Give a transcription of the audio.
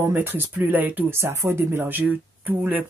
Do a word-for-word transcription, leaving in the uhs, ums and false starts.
On maîtrise plus là et tout. C'est à force de mélanger tous les.